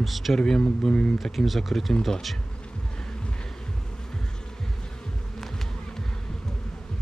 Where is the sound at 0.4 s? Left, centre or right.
Centre.